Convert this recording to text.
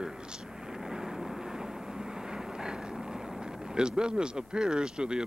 His business appears to the